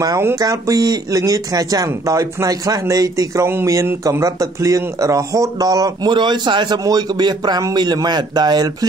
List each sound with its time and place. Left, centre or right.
0.4 s speech: right
6.8 s speech: right